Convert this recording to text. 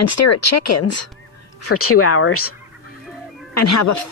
And stare at chickens for 2 hours and have a